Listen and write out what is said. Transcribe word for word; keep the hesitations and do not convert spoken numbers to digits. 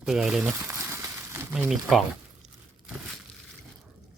เปลือยเลยนะ ไม่มีกล่อง